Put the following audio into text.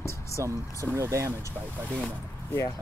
some real damage by doing that. Yeah.